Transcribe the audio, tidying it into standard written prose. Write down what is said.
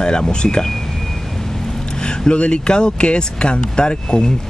De la música. Lo delicado que es cantar con un